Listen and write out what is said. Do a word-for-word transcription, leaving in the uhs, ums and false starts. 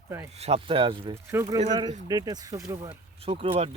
সপ্তাহে আসবে। শুক্রবার ডেট আছে, শুক্রবার। শুক্রবার।